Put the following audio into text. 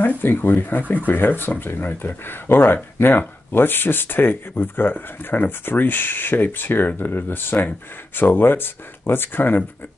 I think we have something right there. All right, now let's just take, we've got kind of three shapes here that are the same. So let's kind of